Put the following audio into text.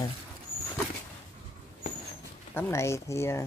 Tấm này thì.